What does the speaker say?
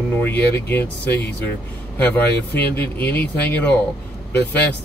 Nor yet against Caesar have I offended anything at all. But Festus.